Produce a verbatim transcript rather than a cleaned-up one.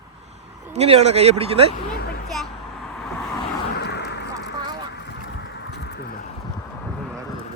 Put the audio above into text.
ഇങ്ങനെയാണോ കയ്യെ പിടിക്കുന്നത്? ഇങ്ങനെ പിടിച്ചേ. പപ്പായ.